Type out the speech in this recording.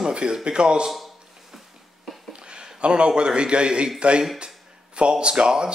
Of his, because I don't know whether he thanked false gods.